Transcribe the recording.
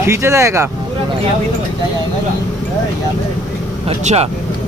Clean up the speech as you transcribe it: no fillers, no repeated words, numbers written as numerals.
खींचा जाएगा। अच्छा।